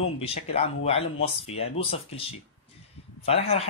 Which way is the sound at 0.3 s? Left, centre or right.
Centre.